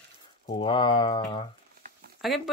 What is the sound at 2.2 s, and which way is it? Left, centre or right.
Speech, centre.